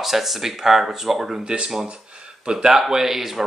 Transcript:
Sets is a big part, which is what we're doing this month. But that way is we're